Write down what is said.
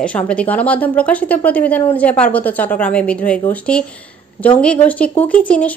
সম্প্রতি গণমাধ্যম প্রকাশিত প্রতিবেদন অনুযায়ী পার্বত্য চট্টগ্রামে বিদ্রোহী গোষ্ঠী জঙ্গি গোষ্ঠী কুকি চিনের।